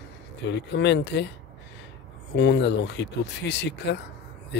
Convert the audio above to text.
Teóricamente, una longitud física de